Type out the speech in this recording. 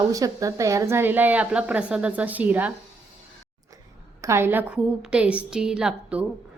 पाहू शकता, तयार झालेला आहे आपला प्रसादाचा शिरा. खायला खूप टेस्टी लागतो.